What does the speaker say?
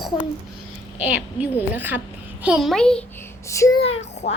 คน แอบอยู่นะครับ ผมไม่เชื่อความ